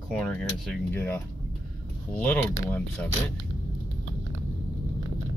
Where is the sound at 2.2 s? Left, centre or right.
Centre.